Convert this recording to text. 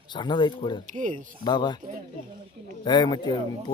ಸಣ್ಣದೈತೆ ಕೊಡು. ಬಾ ಬಾ. ಏ ಮತ್ತೆ.